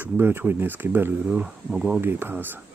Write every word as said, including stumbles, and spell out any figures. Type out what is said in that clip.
Be, hogy hogy néz ki belülről maga a gépház.